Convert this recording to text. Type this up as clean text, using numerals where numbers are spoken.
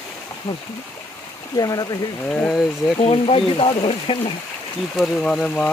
ক্যামেরাতে এই যে ফোন বাইক তা ধরছেন না। কি পরিমাণে মাছ।